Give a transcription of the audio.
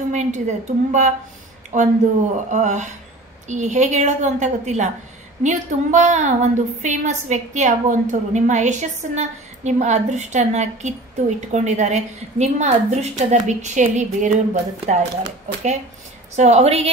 Achievement ಇದೆ, ತುಂಬ ಒಂದು ಈ ಹೇಗೆ ಹೇಳೋದು ಅಂತ ಗೊತ್ತಿಲ್ಲ. ನೀವು ತುಂಬ ಒಂದು ಫೇಮಸ್ ವ್ಯಕ್ತಿ ಆಗುವಂಥವ್ರು. ನಿಮ್ಮ ಯಶಸ್ಸನ್ನು, ನಿಮ್ಮ ಅದೃಷ್ಟನ ಕಿತ್ತು ಇಟ್ಕೊಂಡಿದ್ದಾರೆ. ನಿಮ್ಮ ಅದೃಷ್ಟದ ಭಿಕ್ಷೆಯಲ್ಲಿ ಬೇರೆಯವ್ರು ಬದುಕ್ತಾ ಇದ್ದಾರೆ. ಓಕೆ, ಸೊ ಅವರಿಗೆ.